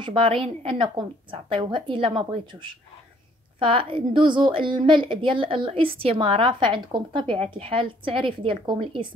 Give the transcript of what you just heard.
مجبرين انكم تعطيوه الا ما بغيتوش. فندوزو الملء ديال الاستمارة. فعندكم طبيعة الحال التعريف ديالكم، الاسم.